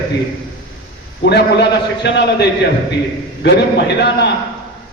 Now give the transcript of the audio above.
असती, कुण्या मुलाला शिक्षणाला द्यायची असती, गरीब महिलांना.